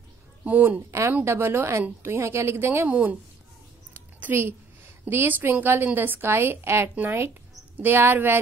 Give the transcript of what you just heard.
Moon, MOON, तो यहाँ क्या लिख देंगे? Moon. 3, these twinkle in the sky at night, they are very